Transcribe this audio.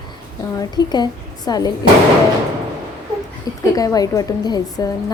ठीक आहे, चालेल, इतकं काय वाईट वाटून घ्यायचं.